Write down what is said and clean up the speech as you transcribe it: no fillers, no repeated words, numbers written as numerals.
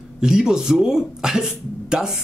Lieber so, als dass.